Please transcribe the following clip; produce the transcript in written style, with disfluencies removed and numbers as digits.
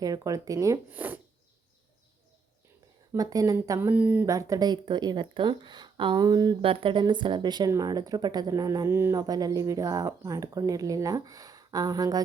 ಕೇಳ್ಕೊಳ್ತೀನಿ. ಮತ್ತು ನನ್ನ ತಮ್ಮನ ಬರ್ತಡೇ ಇತ್ತು ಇವತ್ತು. ಅವನ ಬರ್ತಡೇನೂ ಸೆಲೆಬ್ರೇಷನ್ ಮಾಡಿದ್ರು, ಬಟ್ ಅದನ್ನು ನನ್ನ ಮೊಬೈಲಲ್ಲಿ ವೀಡಿಯೋ ಮಾಡ್ಕೊಂಡಿರಲಿಲ್ಲ. ಹಾಗಾಗಿ.